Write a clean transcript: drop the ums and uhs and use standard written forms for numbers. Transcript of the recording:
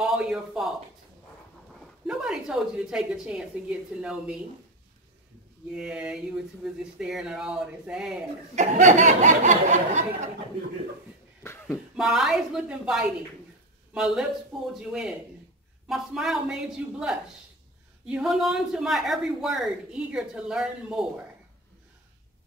All your fault. Nobody told you to take a chance and get to know me. Yeah, you were too busy staring at all this ass. My eyes looked inviting. My lips pulled you in. My smile made you blush. You hung on to my every word, eager to learn more.